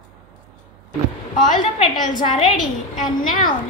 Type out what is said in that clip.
All the petals are ready and now